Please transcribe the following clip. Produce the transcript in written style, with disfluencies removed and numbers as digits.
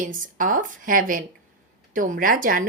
Of heaven. তোমরা জানো।